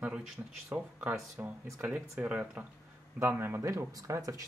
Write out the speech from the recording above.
Наручных часов Casio из коллекции Retro. Данная модель выпускается в